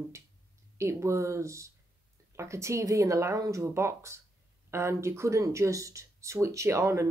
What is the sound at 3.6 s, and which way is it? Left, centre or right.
Speech, right.